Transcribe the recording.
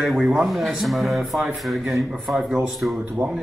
We won some 5 goals to 1.